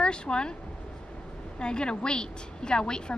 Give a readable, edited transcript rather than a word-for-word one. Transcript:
First one. Now you gotta wait. You gotta wait for